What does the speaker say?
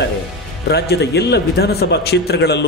ರಾಜ್ಯದ ಎಲ್ಲ ವಿಧಾನಸಭಾ ಕ್ಷೇತ್ರಗಳಲ್ಲೂ.